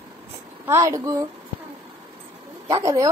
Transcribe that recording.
हाँ डुगू, क्या कर रहे हो?